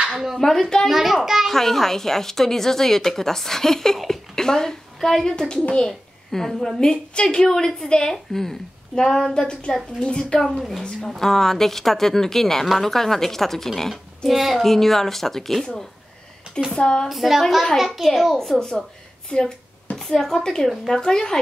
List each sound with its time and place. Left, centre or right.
0.0 s a woman's voice: centre
0.4 s a woman's voice: centre
0.8 s a child's voice: centre
1.5 s a woman's voice: centre
10.4 s a child's voice: centre
16.7 s a woman's voice: centre
17.1 s a child's voice: centre
19.3 s a child's voice: left
20.0 s a woman's voice: centre